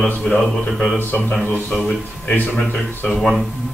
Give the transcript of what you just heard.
Without watercolors, sometimes also with asymmetric, so one.